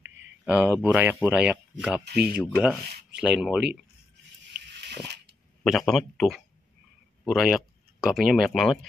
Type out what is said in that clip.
Burayak-burayak gapi juga selain moli. Banyak banget tuh. Burayak gapinya banyak banget.